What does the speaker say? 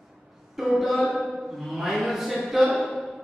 Total minor sector.